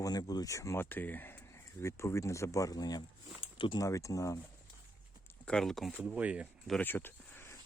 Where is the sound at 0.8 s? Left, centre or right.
Left.